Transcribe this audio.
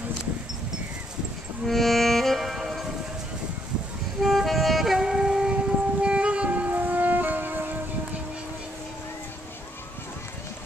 (no speech)